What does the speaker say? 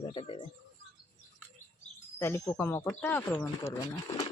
দেবেন, তাহলে পোকামাকড়টা আক্রমণ করবে না।